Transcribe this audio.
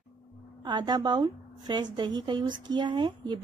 आधा bowl fresh दही का यूज़ किया है, ये।